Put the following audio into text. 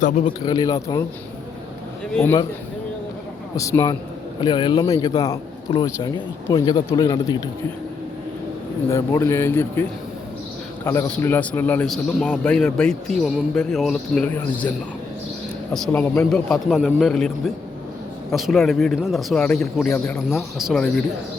Abu Bakr ரலியல்லாஹு, Umar, Usman அலி எல்லாமே இங்கே தான் தொழ வச்சாங்க. இப்போது இங்கே தான் தொழுகை நடத்திக்கிட்டு இருக்குது. இந்த போர்டில் எழுதியிருக்கு, கால ரசூலுல்லாஹி ஸல்லல்லாஹு அலைஹி வஸல்லம் மா பைன பைத்தி வ மிம்பரி ரௌலத்து மின் ரியாலில் ஜன்னா. ரசூலா மெம்பர் பார்த்தோம்னா அந்த மெம்பரிலிருந்து ரசூலாவோட வீடுனா அந்த ரசூலா அடங்கியிருக்கக்கூடிய அந்த இடம் தான் ரசூலாவோட வீடு.